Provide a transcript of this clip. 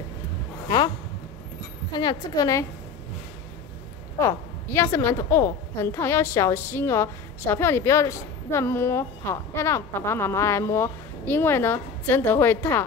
好，看一下这个呢，哦，一样是馒头哦，很烫，要小心哦。小朋友你不要乱摸，好，要让爸爸妈妈来摸，因为呢真的会烫。